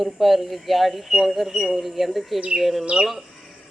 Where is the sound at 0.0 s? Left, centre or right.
Centre.